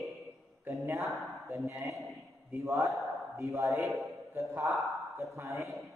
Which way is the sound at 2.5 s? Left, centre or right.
Right.